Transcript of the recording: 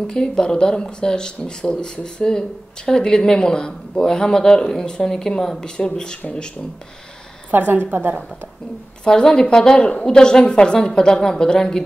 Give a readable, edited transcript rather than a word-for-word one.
Ки бародарам гузашт, мисол, Исусы, чӣ қадар дилет мемонад бо ҳама дар инсоне, ки ман бисёр дӯстш медоштум. Фарзанди падар, албатта. Фарзанди падар, ӯ даже ранги фарзанди падар набуд, ранги.